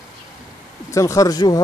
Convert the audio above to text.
تنخرجوها.